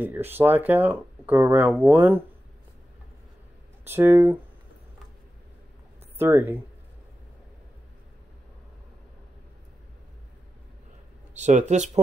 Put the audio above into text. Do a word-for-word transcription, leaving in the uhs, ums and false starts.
Get your slack out, go around one, two, three. So at this point,